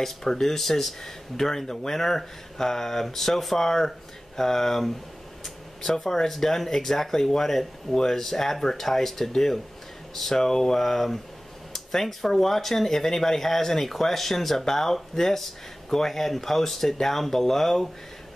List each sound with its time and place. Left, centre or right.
0.0 s speech: centre